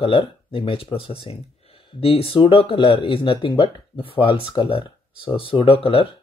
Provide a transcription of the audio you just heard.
Color image processing. The pseudocolor is nothing but the false color. So pseudocolor